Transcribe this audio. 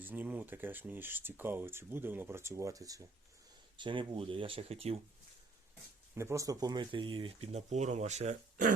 Зніму, таке ж мені ж цікаво, чи буде воно працювати, чи не буде. Я ще хотів не просто помити її під напором, а ще.